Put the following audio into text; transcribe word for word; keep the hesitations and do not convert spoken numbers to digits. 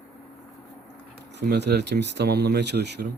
Fullmetal Alchemist'i tamamlamaya çalışıyorum.